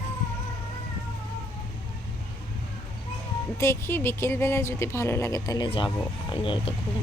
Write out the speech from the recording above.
দেখি বিকেলবেলায় যদি ভালো লাগে তাহলে যাবো, আর নাহলে তো ঘুম।